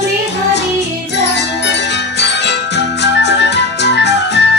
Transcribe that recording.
হারিয়ে যাব।